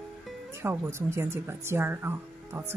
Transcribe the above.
跳过中间这个尖儿啊，到这。